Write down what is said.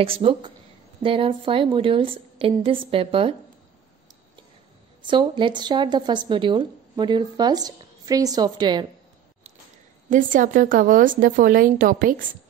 Textbook. There are 5 modules in this paper. So let's start the first module. Module first, free software. This chapter covers the following topics.